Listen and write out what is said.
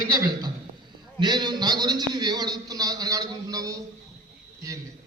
వెళ్తాను. నేను నా గురించి నువ్వేం అడుగుతున్నా అని అడుగుతున్నావు? ఏం లేదు.